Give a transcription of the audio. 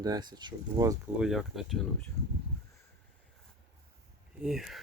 10, щоб у вас було як натягнути. І